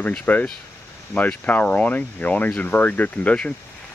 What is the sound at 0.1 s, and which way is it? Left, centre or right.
Speech, left.